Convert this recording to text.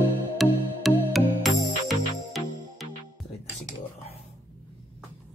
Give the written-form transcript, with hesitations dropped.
Straight na siguro.